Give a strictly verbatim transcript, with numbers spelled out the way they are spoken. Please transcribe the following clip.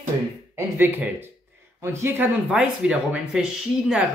fünf entwickelt. Und hier kann nun Weiß wiederum in verschiedener